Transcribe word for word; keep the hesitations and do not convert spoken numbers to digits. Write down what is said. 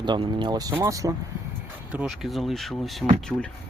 Недавно мінялося масло, трошки залишилося мотюль.